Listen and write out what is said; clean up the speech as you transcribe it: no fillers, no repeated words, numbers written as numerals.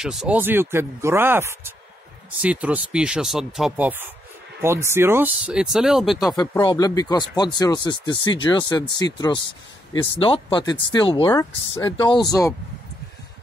Also, you can graft citrus species on top of Poncirus. It's a little bit of a problem because Poncirus is deciduous and citrus is not, but it still works. And also,